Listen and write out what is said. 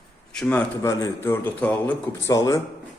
2 mərtəbəli, 4 otaqlı, kupçalı.